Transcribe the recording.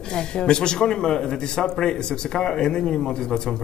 Meqë po shikonim edhe disa prej, sepse ka ende një motivacion.